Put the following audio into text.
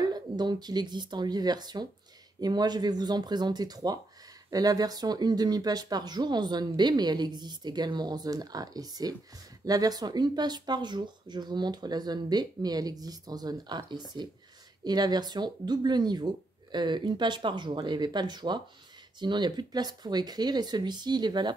Donc il existe en 8 versions. Et moi, je vais vous en présenter 3. La version une demi-page par jour en zone B, mais elle existe également en zone A et C. La version une page par jour, je vous montre la zone B, mais elle existe en zone A et C. Et la version double niveau, une page par jour. Là, il n'y avait pas le choix. Sinon, il n'y a plus de place pour écrire. Et celui-ci, il est valable.